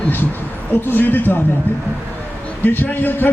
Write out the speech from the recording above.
37 taneydi. Geçen yıl kaç